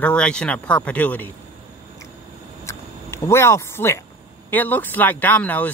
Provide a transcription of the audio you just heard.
Duration of perpetuity. Well, flip. It looks like Domino's.